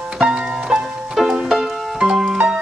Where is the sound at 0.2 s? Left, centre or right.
Centre.